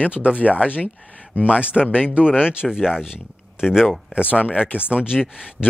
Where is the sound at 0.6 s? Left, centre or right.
Left.